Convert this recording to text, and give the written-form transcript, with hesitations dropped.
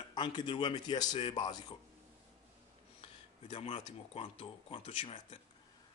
Anche dell'UMTS basico. Vediamo un attimo quanto ci mette.